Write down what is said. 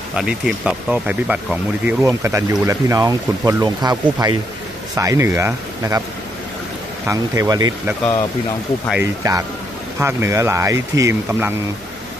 ตอนนี้ทีมตอบโต้ภัยพิบัติของมูลนิธิร่วมกตัญญูและพี่น้องขุนพลรวงข้าวกู้ภัยสายเหนือนะครับ ทั้งเทวฤทธิ์แล้วก็พี่น้องกู้ภัยจากภาคเหนือหลายทีมกำลัง